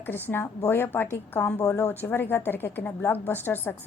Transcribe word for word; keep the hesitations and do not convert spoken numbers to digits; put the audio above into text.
కృష్ణ, బోయపాటి కాంబోలో చివరిగా తెరకెక్కిన block buster success.